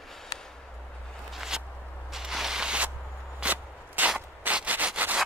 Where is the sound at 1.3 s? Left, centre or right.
Centre.